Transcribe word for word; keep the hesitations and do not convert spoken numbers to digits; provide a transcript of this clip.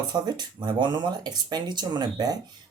Alphabet মানে বর্ণমালা, expenditure মানে ব্যয়।